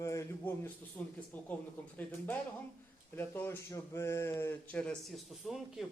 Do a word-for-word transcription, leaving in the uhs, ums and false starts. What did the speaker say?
Любовні стосунки з полковником Фрейденбергом для того, щоб через ці стосунки.